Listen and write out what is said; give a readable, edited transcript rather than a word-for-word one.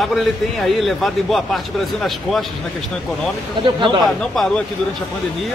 Agro ele tem aí levado em boa parte o Brasil nas costas na questão econômica. Cadê o Não parou aqui durante a pandemia.